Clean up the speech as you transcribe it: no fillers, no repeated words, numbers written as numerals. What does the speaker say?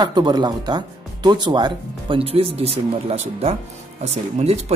ऑक्टोबरला होता तोच वार 25 डिसेंबरला सुद्धा असेल. म्हणजेच.